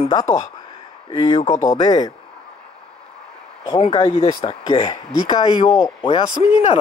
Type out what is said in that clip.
だということで、本会議でしたっけ、議会をお休みになる。